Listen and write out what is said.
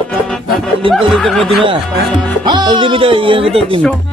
Kaldim, kaldim, kaldim, kaldim, kaldim.